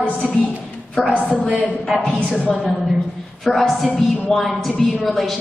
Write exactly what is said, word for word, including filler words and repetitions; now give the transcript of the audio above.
Is to be, for us to live at peace with one another, for us to be one, to be in relationship.